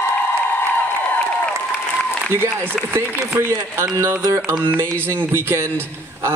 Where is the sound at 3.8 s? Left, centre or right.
Right.